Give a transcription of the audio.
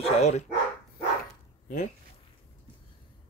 Abusadores. ¿Eh?